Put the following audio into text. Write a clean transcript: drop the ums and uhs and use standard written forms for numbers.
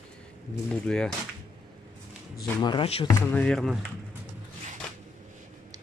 Не буду я заморачиваться, наверное.